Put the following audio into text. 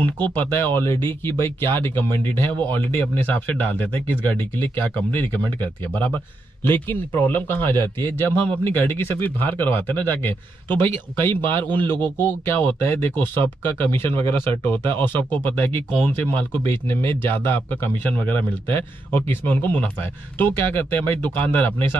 उनको पता है ऑलरेडी कि भाई क्या रिकमेंडेड है, वो ऑलरेडी अपने हिसाब से डाल देते हैं किस गाड़ी के लिए क्या कंपनी रिकमेंड करती है, बराबर। लेकिन प्रॉब्लम कहाँ आ जाती है, जब हम अपनी गाड़ी की सर्विस बाहर करवाते हैं ना जाके, तो भाई कई बार उन लोगों को क्या होता है, देखो सबका कमीशन वगैरह सेट होता है और सबको पता है कि कौन से माल को बेचने में ज़्यादा आपका कमीशन वगैरह मिलता है और किसमें उनको मुनाफा है। तो क्या करते हैं भाई, दुकानदार अपने हिसाब